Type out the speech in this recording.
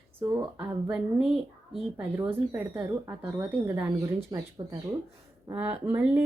So అవన్నీ ఈ 10 రోజులు పెడతారు. ఆ తర్వాత ఇంకా దాని గురించి మర్చిపోతారు. మళ్ళీ.